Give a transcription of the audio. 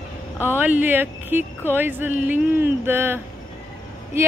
Olha que coisa linda! E